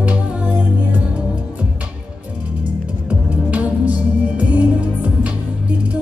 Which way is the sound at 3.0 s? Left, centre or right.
Right.